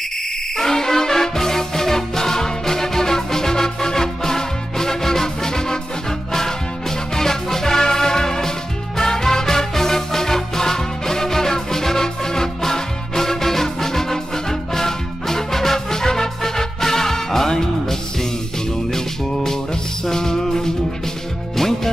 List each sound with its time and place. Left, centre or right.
0.6 s music: centre